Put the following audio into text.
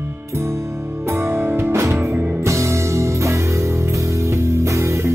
(no speech)